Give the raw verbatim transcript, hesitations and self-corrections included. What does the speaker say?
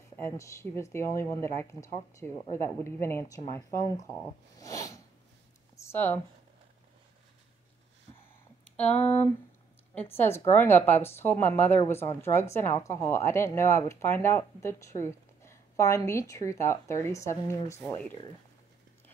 And she was the only one that I can talk to or that would even answer my phone call. So, um, it says, growing up, I was told my mother was on drugs and alcohol. I didn't know I would find out the truth, find the truth out thirty-seven years later.